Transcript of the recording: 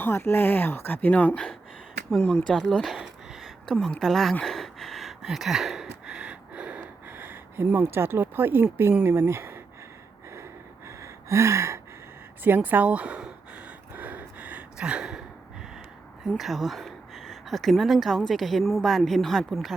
ฮอดแล้วค่ะพี่น้อง เมืองหมองจอดรถ ก็หมองตาราง ค่ะ เห็นหมองจอดรถพ่ออิงปิงนี่มันนี่ เสียงเศร้า ค่ะ ถึงเขา ถ้าขึ้นมาถึงเขาใจก็เห็นหมู่บ้านเห็นหอดพุ่นค่ะ